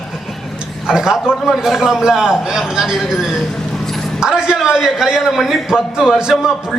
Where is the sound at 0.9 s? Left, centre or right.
Centre.